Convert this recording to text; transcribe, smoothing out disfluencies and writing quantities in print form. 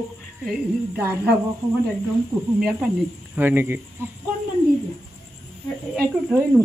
এই গা ধুৱাবৰ সময়ত একদম কুহুমীয়া পানী। হয় নেকি? অকণমান দি দিয়া। এইটো ধৰি।